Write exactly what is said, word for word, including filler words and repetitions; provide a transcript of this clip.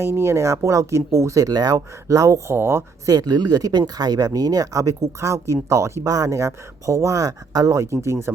เนี่ยนะครับพวกเรากินปูเสร็จแล้ว เราขอเศษเหลือๆที่เป็นไข่แบบนี้เนี่ยเอาไปคลุกข้าวกินต่อที่บ้านนะครับ เพราะว่าอร่อยจริงๆสำ